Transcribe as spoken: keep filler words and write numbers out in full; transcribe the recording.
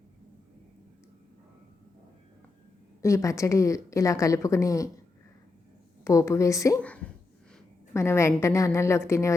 ఈ పచ్చడి ఇలా కలుపుకుని పోపు వేసి మనం వెంటనే అన్నంలోకి తినే.